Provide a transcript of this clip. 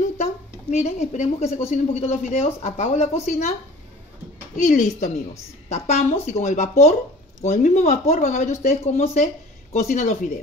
Miren, esperemos que se cocinen un poquito los fideos. Apago la cocina y listo, amigos. Tapamos y con el vapor, con el mismo vapor van a ver ustedes cómo se cocinan los fideos.